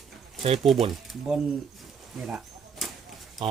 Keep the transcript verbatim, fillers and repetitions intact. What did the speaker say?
ใช้ปูบน บนนี่ละ